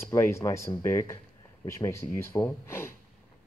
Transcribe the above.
Display is nice and big, which makes it useful.